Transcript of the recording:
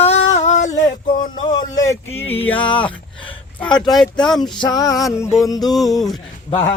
কোন লেখিয়া পাঠাইতাম শান বন্ধুর।